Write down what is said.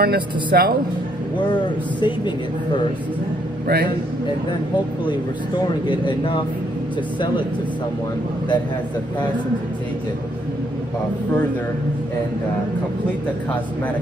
This to sell? We're saving it first, right? And then hopefully restoring it enough to sell it to someone that has the passion to take it further and complete the cosmetic.